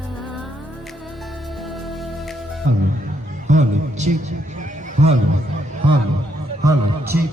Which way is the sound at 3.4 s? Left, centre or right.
Right.